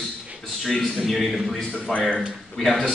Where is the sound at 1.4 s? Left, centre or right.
Centre.